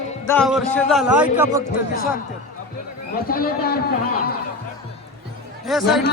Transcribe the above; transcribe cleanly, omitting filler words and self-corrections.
10 वर्ष झालं. ऐका फक्त, ते सांगते. मसालेदार चहा. हे साईड.